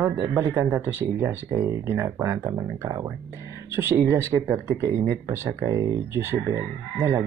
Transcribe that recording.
Balikan ta to si Elias kay ginakuan ta man ng kaaway. So si Elias kay perti kay init pa sa kay Jezebel.